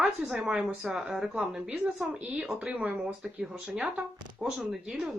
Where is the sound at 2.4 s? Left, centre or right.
Right.